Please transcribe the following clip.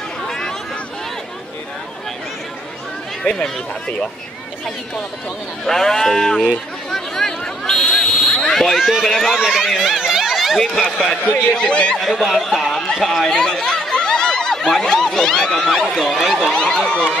เฮ้ยมันมี3 4วะ ใครที่โกงเราประท้วงเลยนะ สี่ ปล่อยตัวไปแล้วครับในการแข่งขันวิ่งผลัด8คูณ20 เมตรอนุบาล3ชายนะครับ ไม้ที่1ส่งให้กับไม้ที่2ไม้ที่2รับชั่วโมง